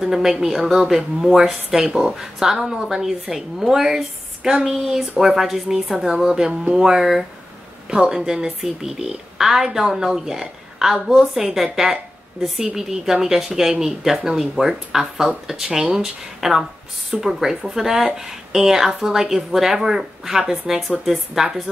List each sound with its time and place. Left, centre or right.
0.0 s a woman's voice: centre
7.9 s a woman's voice: centre